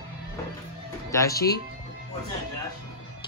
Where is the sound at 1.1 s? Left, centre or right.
Centre.